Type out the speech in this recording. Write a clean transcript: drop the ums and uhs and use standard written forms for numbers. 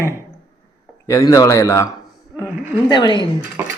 இந்த வளையலா? இந்த வளையல்.